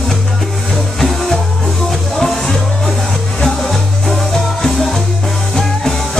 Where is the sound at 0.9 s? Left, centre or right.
Centre.